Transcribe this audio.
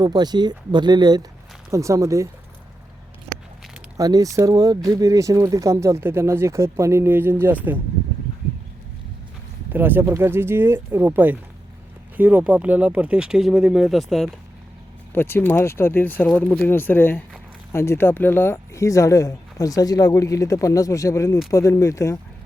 रोपं अशी भरलेली आहेत फणसामध्ये आणि सर्व ड्रीप इरिगेशनवरती काम चालतं. त्यांना जे खत पाणी नियोजन जे असतं, तर अशा प्रकारची जी रोपं आहेत, ही रोपं आपल्याला प्रत्येक स्टेजमध्ये मिळत असतात. पश्चिम महाराष्ट्रातील सर्वात मोठी नर्सरी आहे आणि जिथं आपल्याला ही झाडं फणसाची लागवड केली तर 50 वर्षापर्यंत उत्पादन मिळतं.